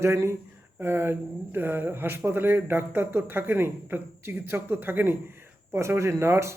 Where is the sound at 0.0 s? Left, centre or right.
Right.